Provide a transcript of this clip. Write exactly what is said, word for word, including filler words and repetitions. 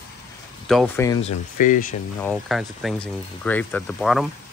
Dolphins and fish and all kinds of things engraved at the bottom.